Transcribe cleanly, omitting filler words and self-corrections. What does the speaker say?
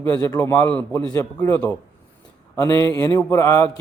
રૂપિયા જેટલો માલ પોલીસે પકડ્યો હતો અને એની ઉપર આ.